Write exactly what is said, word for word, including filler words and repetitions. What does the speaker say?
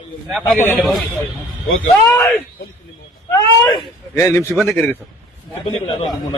ಏ, ನಿಮ್ ಸಿಬ್ಬಂದಿ ಕರೀರಿ ಸರ್.